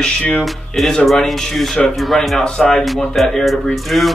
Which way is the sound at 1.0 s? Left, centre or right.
Centre.